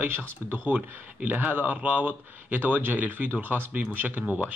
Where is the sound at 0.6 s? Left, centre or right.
Right.